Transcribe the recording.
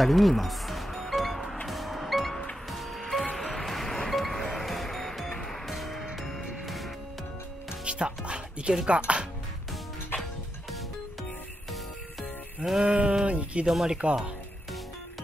りにいます。来た。いけるか。行き止まりか。